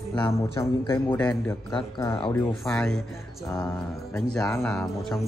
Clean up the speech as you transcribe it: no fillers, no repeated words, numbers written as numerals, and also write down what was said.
Là một trong những cái model được các audiophile đánh giá là một trong.